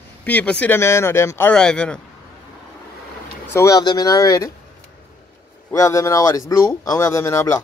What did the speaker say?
People see them here, you know, them arrive, you know. So we have them in a red, we have them in a what is blue, and we have them in a black.